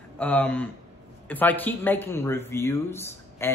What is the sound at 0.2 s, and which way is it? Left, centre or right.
Speech, centre.